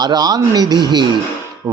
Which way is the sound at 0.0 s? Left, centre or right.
Right.